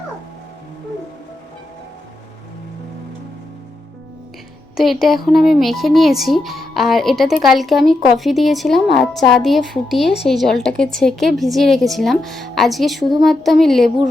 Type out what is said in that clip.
তো এটা এখন আমি মেখে নিয়েছি। আর এটাতে কালকে আমি কফি দিয়েছিলাম আর চা দিয়ে ফুটিয়ে সেই জলটাকে ছেঁকে ভিজিয়ে রেখেছিলাম। আজকে শুধুমাত্র আমি লেবুর